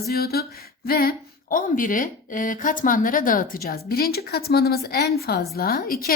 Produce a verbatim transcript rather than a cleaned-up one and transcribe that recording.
Yazıyorduk ve on biri e, katmanlara dağıtacağız. Birinci katmanımız en fazla, iki.